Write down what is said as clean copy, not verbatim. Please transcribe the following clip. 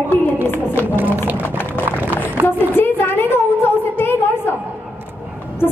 पार्टीले देश कसरी बनाउँछ? जसले जे जानेको हुन्छ उसले त्यही गर्छ।